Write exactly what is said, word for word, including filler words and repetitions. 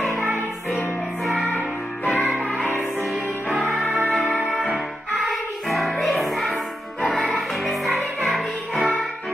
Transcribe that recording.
Y sin pensar, nada es igual. Hay mil sonrisas, toda la gente sale en Navidad.